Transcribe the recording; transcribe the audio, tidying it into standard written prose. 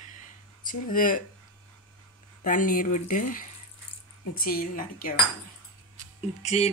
சிறிது தண்ணீர் விட்டு மிக்சியில் அடிக்க வேண்டும். மிக்சியில்.